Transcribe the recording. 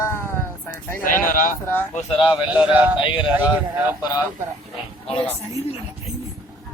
சைனரா, பூசரா, வெள்ளரா, டைகரா, சிவப்பரா, அவ்வளோதான்.